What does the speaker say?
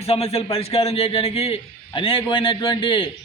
సమస్యలు పరిష్కారం చేయడానికి అనేకమైనటువంటి.